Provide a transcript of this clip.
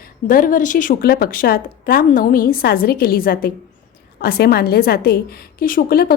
दरवर्षी शुक्ल पक्षात रामनवमी साजरी केली जाते. असे मानले जाते की शुक्ल.